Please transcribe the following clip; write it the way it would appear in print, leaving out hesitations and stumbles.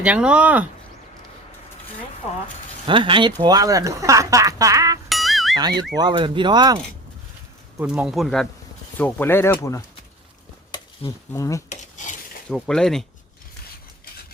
หยังเนาะ หายขอ ฮะหาเห็ดผัวไปซั่น หาเห็ดผัวไปซั่นพี่น้อง พุ่นมองพุ่นกันโจกไปเลยเด้อพุ่นน่ะ นี่มองนี่ โจกไปเลยนี่